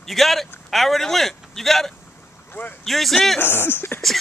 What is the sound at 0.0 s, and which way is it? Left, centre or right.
Speech, centre.